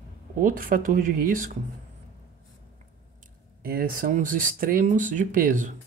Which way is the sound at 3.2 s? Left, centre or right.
Right.